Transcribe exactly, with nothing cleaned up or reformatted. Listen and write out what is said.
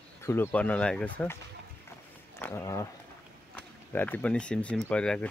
ठुलो पर्न लागेको छ। राति पनि सिमसिम परिरहेको।